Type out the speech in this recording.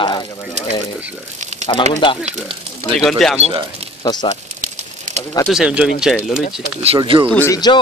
Ah, ma contà? Li contiamo? So sai. Ma tu sei un giovincello, Luigi. Sono giovane. Tu sei giovane.